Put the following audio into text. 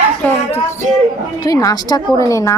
তুই নাচটা করে নে না।